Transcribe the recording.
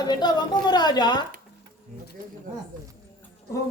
వెంట పంపము రాజా.